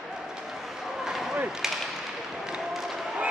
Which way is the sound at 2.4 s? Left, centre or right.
Centre.